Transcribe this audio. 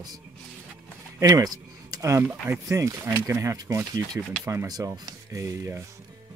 Anyways, I think I'm going to have to go onto YouTube and find myself a